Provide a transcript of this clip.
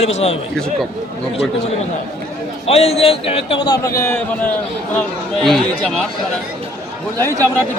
বেচা হবে ভাই। কিছু কম, 90 কিছু কম। ওই যে একটা কথা আপনাকে মানে বলার হয়েছে আমার, মানে বলছি যে আমরা একটু।